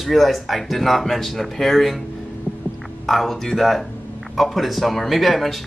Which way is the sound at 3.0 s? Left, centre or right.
Centre.